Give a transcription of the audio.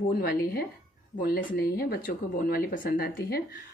Bone वाली है, boneless नहीं है, बच्चों को बोन वाली पसंद आती है।